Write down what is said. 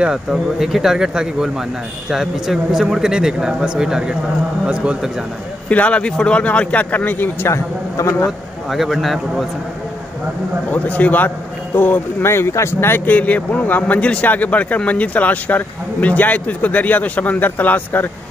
तब एक ही टारगेट था कि गोल मारना है, चाहे पीछे पीछे मुड़ के नहीं देखना है, बस वही टारगेट था, बस गोल तक जाना है। फिलहाल अभी फुटबॉल में और क्या करने की इच्छा है, तमन्ना? बहुत आगे बढ़ना है फुटबॉल से। बहुत अच्छी बात। तो मैं विकास नायक के लिए बोलूँगा, मंजिल से आगे बढ़कर मंजिल तलाश कर, मिल जाए तुझको दरिया तो समंदर तलाश कर।